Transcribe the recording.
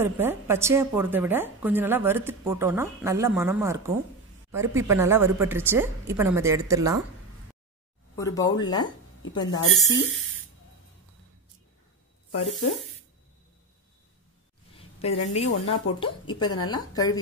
பருப்பை பச்சையாக போடுறதை விட கொஞ்சம் நல்லா வறுத்துட்டு போட்டோன்னா நல்லா மணமாக இருக்கும். பருப்பு இப்போ நல்லா வறுபட்டுருச்சு. இப்போ நம்ம இதை எடுத்துடலாம். ஒரு பவுலில் இப்போ இந்த அரிசி, பருப்பு, இப்போ இது ரெண்டையும் ஒன்றா போட்டு இப்போ இதை நல்லா கழுவி.